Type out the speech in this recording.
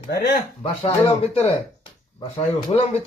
বাইরে। বাসা। গোলাম ভিতরে। বাসায়। গোলাম ভিতরে।